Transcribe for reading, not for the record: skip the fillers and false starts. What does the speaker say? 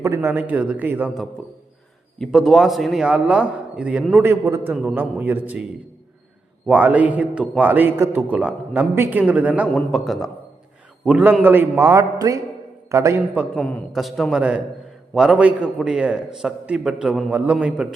இப்படி நினைக்கிறதுக்கு இதுதான் தப்பு. இப்போ துவா செய்யணும், யாரெல்லாம் இது என்னுடைய பொறுத்துன்னா முயற்சி. அலைக்க தூக்குலான். நம்பிக்கைங்கிறது என்ன? உன் பக்கம் தான். உள்ளங்களை மாற்றி கடையின் பக்கம் கஸ்டமரை வர வைக்கக்கூடிய சக்தி பெற்றவன், வல்லமை பெற்ற.